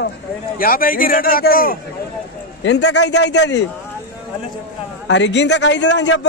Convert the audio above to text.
50కి 2 తక్కువ. ఎంతకైతే అవుతుంది? అరే గింతకు అవుతుంది అని చెప్పు.